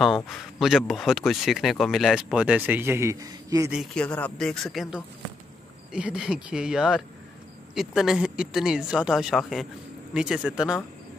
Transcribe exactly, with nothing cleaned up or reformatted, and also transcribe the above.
हूँ। मुझे बहुत कुछ सीखने को मिला इस पौधे से। यही ये देखिए, अगर आप देख सकें तो ये देखिए यार, इतने इतनी ज़्यादा शाखें, नीचे से तना।